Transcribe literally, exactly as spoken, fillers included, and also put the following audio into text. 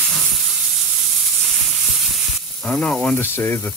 I'm not one to say that